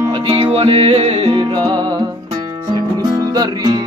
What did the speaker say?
Addiu Alera, s'è vulsutu.